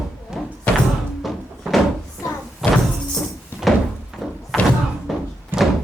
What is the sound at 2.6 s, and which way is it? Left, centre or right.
Music, centre.